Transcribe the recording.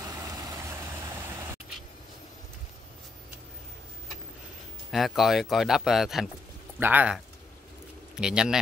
Coi coi đắp thành cục đá à. Nghệ nhân này.